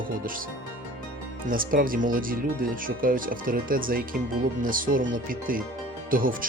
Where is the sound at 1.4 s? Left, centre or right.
Right.